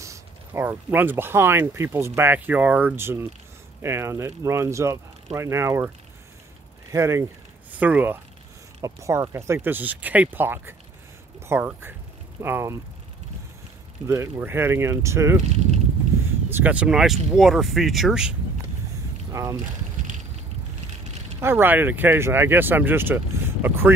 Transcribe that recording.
Or runs behind people's backyards, and it runs up. Right now we're heading through a park. I think this is Kapok Park that we're heading into. It's got some nice water features. I ride it occasionally. I guess I'm just a creep.